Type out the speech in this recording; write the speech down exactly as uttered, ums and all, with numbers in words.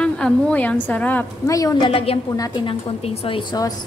Ang amoy, ang sarap. Ngayon, lalagyan po natin ng konting soy sauce.